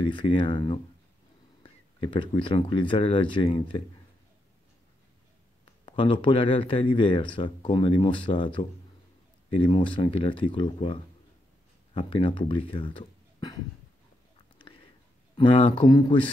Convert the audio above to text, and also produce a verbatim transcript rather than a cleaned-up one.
Di fine anno, e per cui tranquillizzare la gente, quando poi la realtà è diversa, come ha dimostrato e dimostra anche l'articolo qua appena pubblicato. Ma comunque.